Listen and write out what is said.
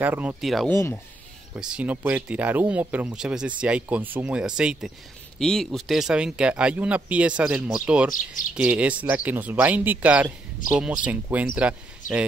Carro no tira humo. Pues sí, no puede tirar humo, pero muchas veces sí hay consumo de aceite. Y ustedes saben que hay una pieza del motor que es la que nos va a indicar cómo se encuentra.